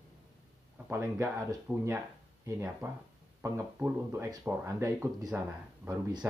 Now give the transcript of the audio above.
Paling enggak harus punya ini apa, pengepul untuk ekspor. Anda ikut di sana baru bisa.